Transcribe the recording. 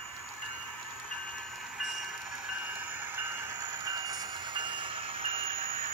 (no speech)